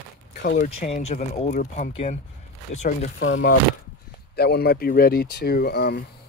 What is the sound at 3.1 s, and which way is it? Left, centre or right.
Speech, left.